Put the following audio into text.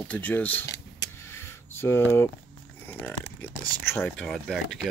Voltages. So, all right, get this tripod back together.